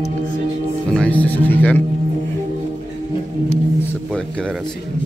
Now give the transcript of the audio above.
Bueno, ahí si se fijan, se puede quedar así.